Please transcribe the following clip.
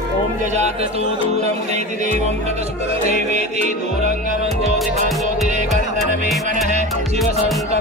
ॐ जजाततो दूरं नैति देवं ततसुतदेवेति दूरङ्गमं ज्योतिषां ज्योतिरेकन्तनमे मनः शिवसन्त।